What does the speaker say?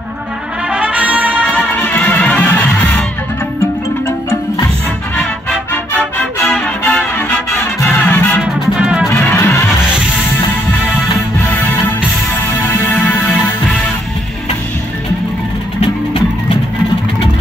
(no speech)